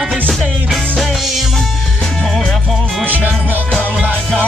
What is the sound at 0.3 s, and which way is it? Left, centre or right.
Music, centre.